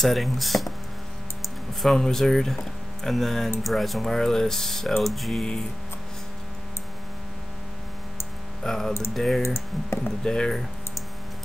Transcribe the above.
Settings, Phone Wizard, and then Verizon Wireless, LG, the Dare.